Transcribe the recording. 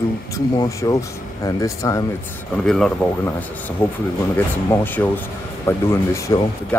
Do two more shows, and this time it's gonna be a lot of organizers, so hopefully we're gonna get some more shows by doing this show. The guy.